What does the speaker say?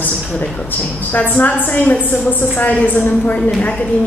Of political change. That's not saying that civil society isn't important and academia.